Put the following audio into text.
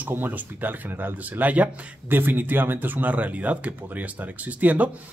Como el Hospital General de Celaya. Definitivamente es una realidad que podría estar existiendo.